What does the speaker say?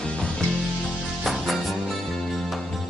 (no speech)